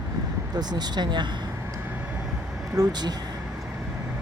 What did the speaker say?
Do zniszczenia ludzi.